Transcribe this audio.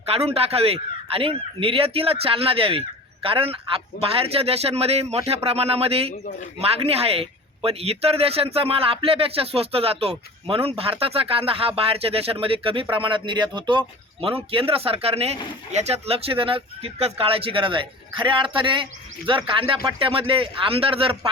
काढून टाकावे आणि निर्यातीला चालना द्यावी. कारण बाहेरच्या देशांमध्ये मोठ्या प्रमाणामध्ये मागणी आहे, पण इतर देशांचा माल आपल्यापेक्षा स्वस्त जातो, म्हणून भारताचा कांदा हा बाहेरच्या देशांमध्ये कमी प्रमाणात निर्यात होतो. म्हणून केंद्र सरकारने याच्यात लक्ष देणं तितकंच काळाची गरज आहे. खऱ्या अर्थाने जर कांद्या पट्ट्यामधले आमदार जर